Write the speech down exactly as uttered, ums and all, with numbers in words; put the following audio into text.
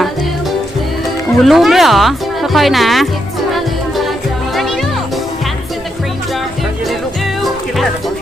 โอ้โหรูปด้วยเหรอ ค่อยๆนะ Cats in the cream jar, ooh, ooh, ooh.